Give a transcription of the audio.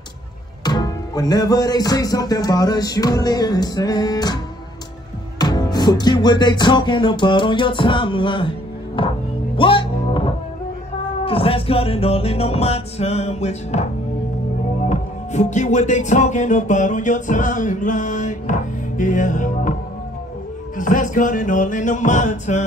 Whenever they say something about us, you listen. Forget what they talking about on your timeline. What? 'Cause that's cutting all into my time with you. Forget what they talking about on your timeline. Yeah. 'Cause that's cutting all into my time.